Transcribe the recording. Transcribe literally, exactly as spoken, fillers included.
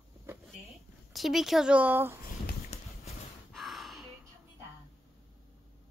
네. 티비 켜줘. 티비를 켭니다.